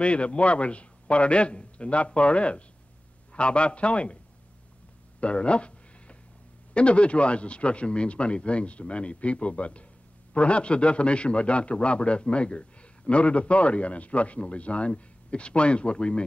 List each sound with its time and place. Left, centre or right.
0.0 s a man's voice: left
5.2 s a sound: left
6.7 s a man's voice: left